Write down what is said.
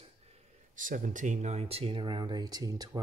1790 and around 1812.